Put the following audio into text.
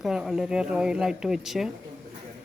വളരെ റോയലായിട്ട് വെച്ച്.